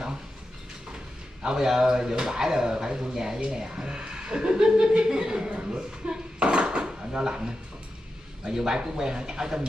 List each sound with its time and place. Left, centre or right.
1.4 s speech: centre